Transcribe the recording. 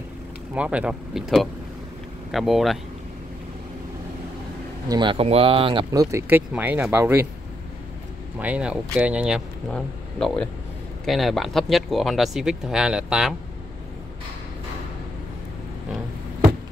Móp này thôi, bình thường. Cabo đây. Nhưng mà không có ngập nước thì kích, máy là bao rin. Máy là ok nha anh em, nó đổi đây. Cái này bản thấp nhất của Honda Civic thời 208.